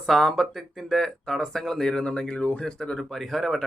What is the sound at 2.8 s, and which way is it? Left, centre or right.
Speech, centre.